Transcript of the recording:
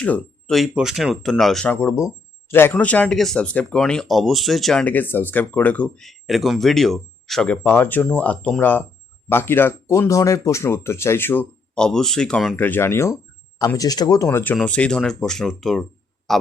তো এই প্রশ্নের উত্তর নিয়ে আলোচনা করব। তো এখনও চ্যানেলটিকে সাবস্ক্রাইব করনি, অবশ্যই চ্যানেলটিকে সাবস্ক্রাইব করে রেখো এরকম ভিডিও সঙ্গে পাওয়ার জন্য। আর তোমরা বাকিরা কোন ধরনের প্রশ্নের উত্তর চাইছো অবশ্যই কমেন্ট করে জানিও, আমি চেষ্টা করবো তোমাদের জন্য সেই ধরনের প্রশ্নের উত্তর।